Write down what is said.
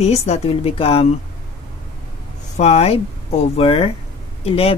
That will become 5 over 11.